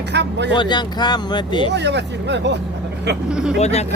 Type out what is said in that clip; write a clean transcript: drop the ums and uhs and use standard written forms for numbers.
ค่ำบ่ โพดย่างข้ามแม่ติ โอ้ยอย่ามาสิ่งเลยโพด โพดย่าง